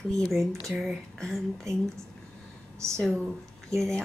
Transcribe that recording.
Wee room tour and things. So here they